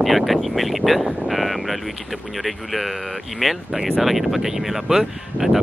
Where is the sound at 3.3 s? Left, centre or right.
Centre.